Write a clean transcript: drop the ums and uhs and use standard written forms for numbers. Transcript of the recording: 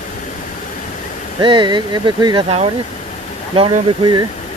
เฮ้ยเอ็งไปคุยกับสาวดิ ลองเดินไปคุยดิ